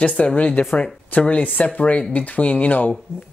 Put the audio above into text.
Just to really separate between, you know,